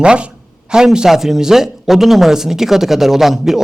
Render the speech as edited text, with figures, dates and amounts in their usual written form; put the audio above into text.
Var. Her misafirimize oda numarasının iki katı kadar olan bir